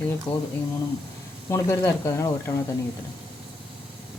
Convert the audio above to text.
இது போதும். எங்கள் மூணு பேர் தான் இருக்கிறதுனால ஒரு டம்ளர் தண்ணி ஊற்றணும்.